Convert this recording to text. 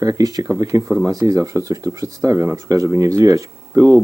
Jakichś ciekawych informacji zawsze coś tu przedstawia, na przykład, żeby nie wzbijać pyłu.